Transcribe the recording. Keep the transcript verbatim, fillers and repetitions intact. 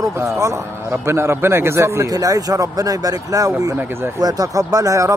بالصلاة. آه ربنا ربنا يجزاها خير. وصلت العيشة ربنا يبارك لها وي- ربنا يجزاها خير. ويتقبلها يا رب.